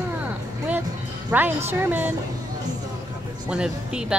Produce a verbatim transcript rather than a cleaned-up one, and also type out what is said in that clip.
With Ryan Sherman, one of the best.